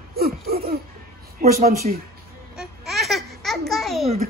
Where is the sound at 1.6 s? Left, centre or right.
Right.